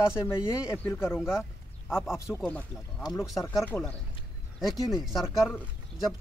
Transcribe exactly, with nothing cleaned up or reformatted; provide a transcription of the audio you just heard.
से मैं यही अपील करूंगा, आप आपसू को मत लगाओ, हम लोग सरकार को लड़े है कि नहीं। सरकार जब।